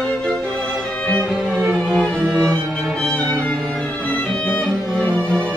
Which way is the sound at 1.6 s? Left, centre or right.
Centre.